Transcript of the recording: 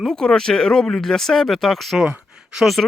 Ну, коротше, роблю для себе, так що зроблю.